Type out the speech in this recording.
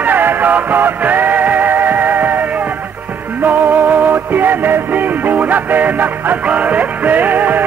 No tienes ninguna pena al parecer.